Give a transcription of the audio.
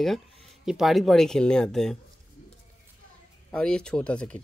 ये पहाड़ी पहाड़ी खेलने आते हैं। और ये छोटा सा।